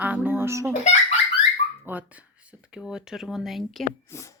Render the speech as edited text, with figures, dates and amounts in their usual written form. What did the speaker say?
А, ну а що? От, все-таки о, червоненьке.